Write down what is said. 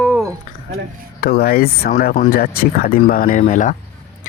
তো গাইজ, আমরা এখন যাচ্ছি খাদিম বাগানের মেলা।